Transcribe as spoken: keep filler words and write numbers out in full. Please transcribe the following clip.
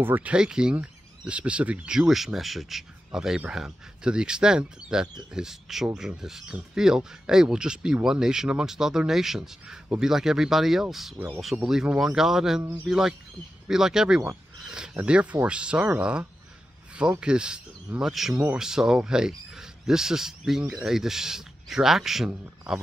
Overtaking the specific Jewish message of Abraham, to the extent that his children his, can feel, hey, we'll just be one nation amongst other nations. We'll be like everybody else. We'll also believe in one God and be like, be like everyone. And therefore, Sarah focused much more so, hey, this is being a distraction of